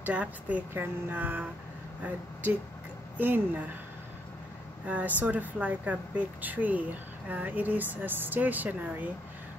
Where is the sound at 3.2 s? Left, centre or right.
Right.